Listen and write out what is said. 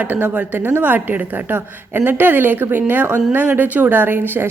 വാട്ടുന്ന പോലെ തന്നെ ഒന്ന് വാട്ടിയെടുക്കുക കേട്ടോ. എന്നിട്ട് അതിലേക്ക് പിന്നെ ഒന്നങ്ങോട്ട് ചൂടാറിയതിന് ശേഷം.